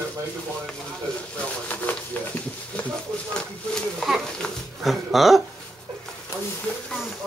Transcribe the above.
Huh?